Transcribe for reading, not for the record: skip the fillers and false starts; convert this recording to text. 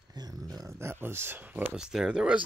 And that was what was there. There was